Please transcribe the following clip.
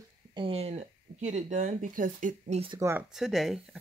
And get it done because it needs to go out today.